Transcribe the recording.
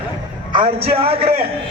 ಅರ್ಜಿ ಹಾಕ್ರಿ.